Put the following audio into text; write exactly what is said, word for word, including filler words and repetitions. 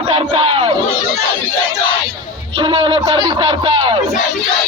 বিচার চাই, সুমলতার বিচার চাই।